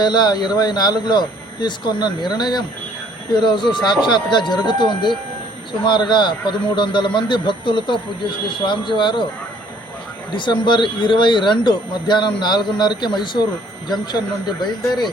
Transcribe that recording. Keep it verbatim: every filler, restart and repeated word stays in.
వేల ఇరవై నాలుగులో తీసుకున్న నిర్ణయం ఈరోజు సాక్షాత్గా జరుగుతుంది. సుమారుగా పదమూడు వందల మంది భక్తులతో పూజ్య శ్రీ స్వామిజీ వారు డిసెంబర్ ఇరవై రెండు మధ్యాహ్నం నాలుగున్నరకి మైసూరు జంక్షన్ నుండి బయలుదేరి.